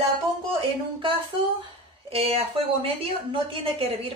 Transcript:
La pongo en un cazo a fuego medio, no tiene que hervir.